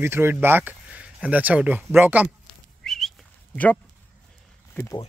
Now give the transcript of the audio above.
We throw it back, and that's how it do. Bro, come. Drop. Good boy.